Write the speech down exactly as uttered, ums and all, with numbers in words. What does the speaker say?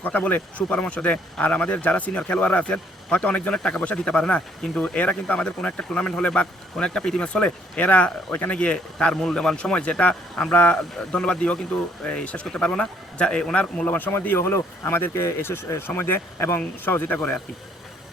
কথা বলে সুপরামর্শ দেয়। আর আমাদের যারা সিনিয়র খেলোয়াড়রা আছেন, হয়তো অনেকজনের টাকা পয়সা দিতে পারে না, কিন্তু এরা কিন্তু আমাদের কোনো একটা টুর্নামেন্ট হলে বা কোনো একটা প্রীতি ম্যাচ হলে এরা ওইখানে গিয়ে তার মূল্যবান সময়, যেটা আমরা ধন্যবাদ দিয়েও কিন্তু এই শেষ করতে পারবো না, যা এই ওনার মূল্যবান সময় দিয়ে হলেও আমাদেরকে এসে সময় দেয় এবং সহযোগিতা করে আর কি।